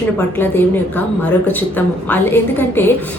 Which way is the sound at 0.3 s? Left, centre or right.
Centre.